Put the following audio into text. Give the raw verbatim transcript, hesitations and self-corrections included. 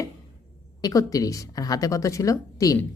একত্রিশ, আর হাতে কত ছিল? তিন।